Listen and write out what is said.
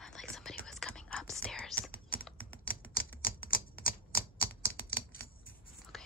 Like somebody was coming upstairs. Okay.